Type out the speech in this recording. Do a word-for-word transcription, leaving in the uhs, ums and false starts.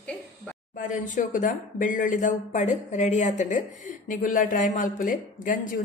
ಬಾರಿ ಒಂಜಿ ಶೋಕುದ ಬೆಳ್ಳುಳ್ಳಿದ ಉಪ್ಪಾಡು ready ಆತಂಡು. ನಿಗುಲ್ಲ try ಮಲ್ಪುಲೆ ಗಂಜಿ.